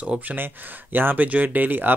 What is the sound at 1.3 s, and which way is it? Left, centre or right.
Speech, right.